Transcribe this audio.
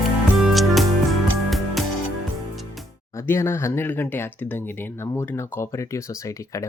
ಮಧ್ಯಾಹ್ನ 12 ಗಂಟೆ ಆಗ್ತಿದ್ದಂಗೆ ನಮ್ಮೂರಿನ ಕೋಆಪರೇಟಿವ್ ಸೊಸೈಟಿ ಕಡೆ.